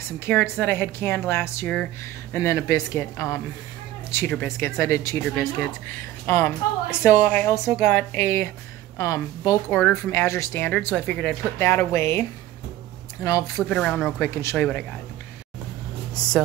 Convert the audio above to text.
Some carrots that I had canned last year, and then a biscuit, cheater biscuits. I did cheater biscuits. So I also got a bulk order from Azure Standard, so I figured I'd put that away, and I'll flip it around real quick and show you what I got. So